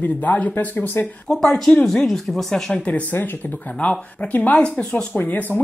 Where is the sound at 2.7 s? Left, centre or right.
Left.